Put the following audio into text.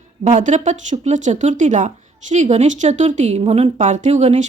भाद्रपद शुक्ल चतुर्थीला श्री गणेश चतुर्थी म्हणून पार्थिव गणेश.